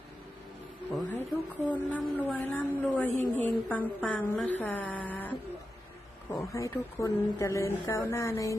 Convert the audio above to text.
ขอให้ทุกคนร่ำรวยร่ำรวยเฮงเฮงปังปังนะคะ ขอให้ทุกคนเจริญก้าวหน้าใน